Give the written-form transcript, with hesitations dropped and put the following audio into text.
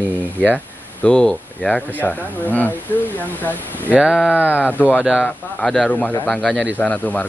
Ya, tuh ya kesan. Itu yang tadi. Ya, tuh ada rumah tetangganya di sana tuh.